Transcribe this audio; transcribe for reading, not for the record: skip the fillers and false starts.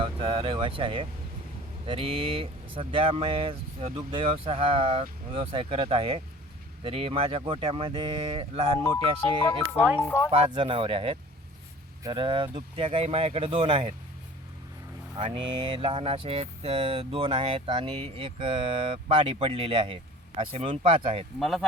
गावचा रहिवासी आहे. तरी सध्या मी दुग्ध व्यवसाय हा व्यवसाय करत आहे. तरी माझ्या गोट्यामध्ये लहान मोठे असे एकूण पाच जनावरे आहेत. तर दुभत्या गाई माझ्याकडे दोन आहेत आणि लहान असे दोन आहेत आणि एक पाडी पडलेली आहे, असे मिळून पाच आहेत. मला.